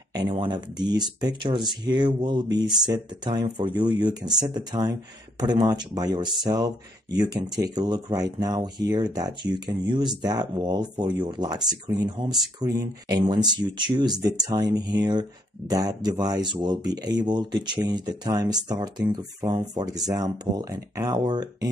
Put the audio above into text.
Any one of these pictures here will be set the time for you. You can set the time pretty much by yourself. You can take a look right now here that you can use that wall for your lock screen, home screen. And once you choose the time here, that device will be able to change the time starting from, for example, an hour.